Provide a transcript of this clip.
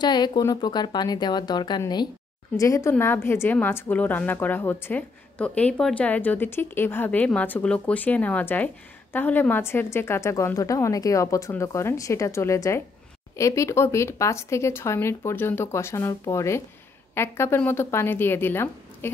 পর্যায়ে কোনো প্রকার পানি দেওয়ার দরকার নেই, যেহেতু না ভেজে মাছগুলো রান্না করা হচ্ছে। তো এই পর্যায়ে যদি ঠিক এভাবে মাছগুলো কষিয়ে নেওয়া যায় তাহলে মাছের যে কাঁচা গন্ধটা অনেকেই অপছন্দ করেন সেটা চলে যায়। এপিট ওপিট 5 থেকে 6 মিনিট পর্যন্ত কষানোর পরে 1 কাপের মতো পানি দিয়ে দিলাম।